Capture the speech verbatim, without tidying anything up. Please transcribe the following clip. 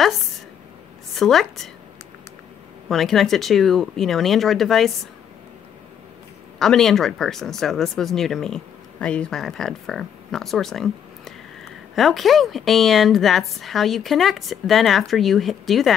S, select. Want to connect it to, you know, an Android device. I'm an Android person, so this was new to me. I use my iPad for not sourcing. Okay, and that's how you connect. Then after you hit, do that,